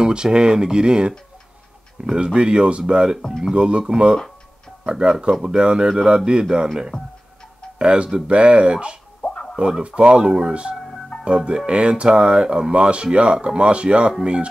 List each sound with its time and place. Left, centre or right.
0.0 s speech: right
2.2 s speech: right
6.9 s speech: left
7.8 s speech: right
9.3 s a sound: centre
9.7 s speech: right